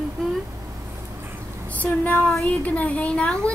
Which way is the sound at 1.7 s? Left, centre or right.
Centre.